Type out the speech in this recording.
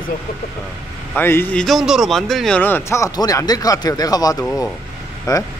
아니, 이 정도로 만들면은 차가 돈이 안 될 것 같아요. 내가 봐도. 에?